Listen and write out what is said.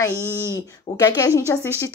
Aí, o que é que a gente assiste?